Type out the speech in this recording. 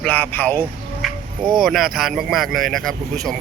ปลาเผา โอ้ น่าทานมากๆเลยนะครับคุณผู้ชม